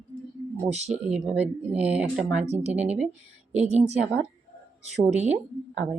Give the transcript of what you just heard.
বসিয়ে এইভাবে একটা মার্জিন টেনে নেবে। 1 ইঞ্চি আবার সরিয়ে আবার।